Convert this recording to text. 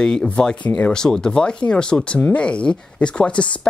The Viking era sword. The Viking era sword to me is quite a